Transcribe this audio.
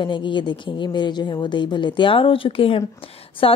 बनेगी। ये देखें, ये मेरे जो है वो दही भल्ले तैयार हो चुके हैं। साथ।